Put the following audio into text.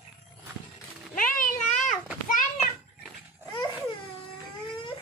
Mami lah, sana.